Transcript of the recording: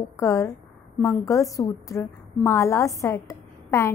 चोकर, मंगलसूत्र, माला सेट,